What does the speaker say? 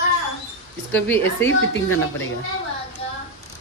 इसको भी ऐसे ही फिटिंग करना पड़ेगा।